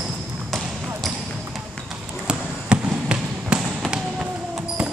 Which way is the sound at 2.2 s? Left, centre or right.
Centre.